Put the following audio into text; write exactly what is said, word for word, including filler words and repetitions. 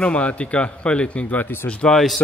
Pnevmatika pa je letnik dva tisoč dvajset.